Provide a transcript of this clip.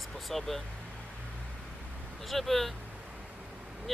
Sposoby, żeby nie